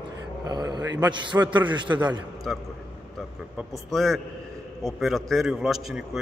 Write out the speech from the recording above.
Imaće svoje tržište dalje. Tako je, tako je. Pa postoje operateri ovlašćeni koji